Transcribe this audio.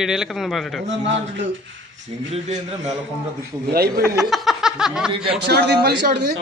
7 ఏళ్ల క్రితం పడ్డాడు. సింగిరెడ్డి ఏంద్ర మెలకొండ దిక్కు అయిపోయింది. మళ్ళీ.